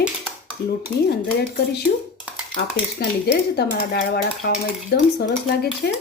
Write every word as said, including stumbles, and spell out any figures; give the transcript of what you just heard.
લોટની અંદર એડ કરીશું. આ પેસ્ટના લીધે જ તમારા દાળવાળા ખાવામાં એકદમ સરસ લાગે છે.